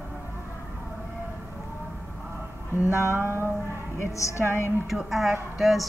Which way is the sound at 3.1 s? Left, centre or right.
Right.